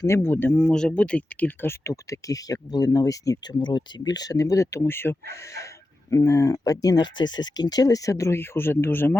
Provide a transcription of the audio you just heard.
Не буде. Може, буде кілька штук таких, як були навесні в цьому році. Більше не буде, тому що одні нарциси скінчилися, других вже дуже мало.